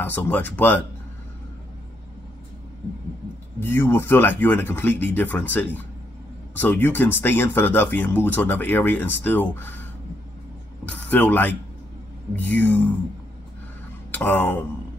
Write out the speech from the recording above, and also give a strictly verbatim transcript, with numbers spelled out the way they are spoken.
Not so much, but you will feel like you're in a completely different city. So you can stay in Philadelphia and move to another area and still feel like you um.